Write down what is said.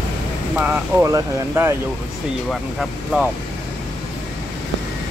มาโอ้ระเหินได้อยู่ 4 วันครับรอบ